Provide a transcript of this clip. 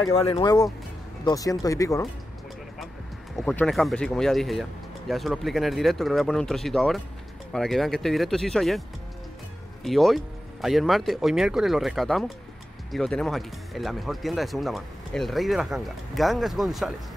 Que vale nuevo 200 y pico, ¿no? Colchones camper. O colchones camper, sí, como ya dije ya. Ya eso lo expliqué en el directo, que le voy a poner un trocito ahora para que vean que este directo se hizo ayer. Y hoy, ayer martes, hoy miércoles lo rescatamos y lo tenemos aquí, en la mejor tienda de segunda mano, el rey de las gangas, Gangas González.